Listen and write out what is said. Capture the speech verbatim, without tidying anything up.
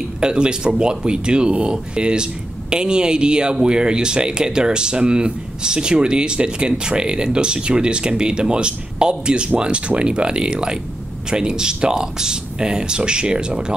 At least for what we do, is any idea where you say, okay, there are some securities that you can trade, and those securities can be the most obvious ones to anybody, like trading stocks, uh, so shares of a company.